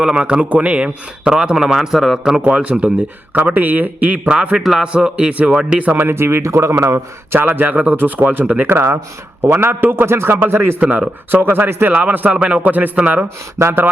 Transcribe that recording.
మనం కనుక్కొని తర్వాత మనం ఆన్సర్ కనుక్కోవాల్సి ఉంటుంది. కాబట్టి ఈ ప్రాఫిట్ లాస్, ఈ వడ్డీ సంబంధించి వీటికి కూడా మనం చాలా జాగ్రత్తగా చూసుకోవాల్సి ఉంటుంది. ఇక్కడ 1 or 2 questions compulsory ఇస్తున్నారు. సో ఒకసారి ఇస్తే లాభ నష్టాల పైన ఒక క్వశ్చన్ ఇస్తున్నారు. దాని తర్వాత.